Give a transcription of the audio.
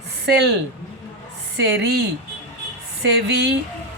செல், செரி, செவி.